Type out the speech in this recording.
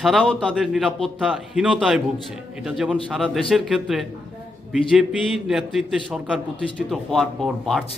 তাছাড়াও তাদের নিরাপত্তাহীনতায় ভুগছে। এটা যেমন সারা দেশের ক্ষেত্রে বিজেপির নেতৃত্বে সরকার প্রতিষ্ঠিত হওয়ার পর বাড়ছে।